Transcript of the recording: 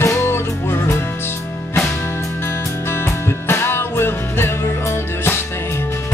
For the words, but I will never understand.